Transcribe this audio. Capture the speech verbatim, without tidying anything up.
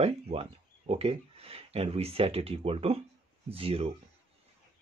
By one. Okay, and we set it equal to zero.